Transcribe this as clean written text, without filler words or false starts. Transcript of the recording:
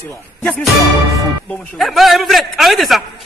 Kiyès mesye a? Bon, monchè. Eh, mon frère, arrêtez ça.